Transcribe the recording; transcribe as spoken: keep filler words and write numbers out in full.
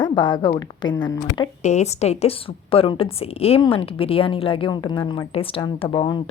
బాగా ఉడికిపోయింది అనమాట. టేస్ట్ అయితే సూపర్ ఉంటుంది. సేమ్ మనకి బిర్యానీ లాగే ఉంటుంది అనమాట టేస్ట్, అంత బాగుంటుంది.